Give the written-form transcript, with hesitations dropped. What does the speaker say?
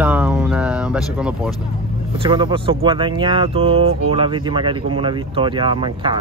Un bel secondo posto. Un secondo posto guadagnato o la vedi magari come una vittoria mancata?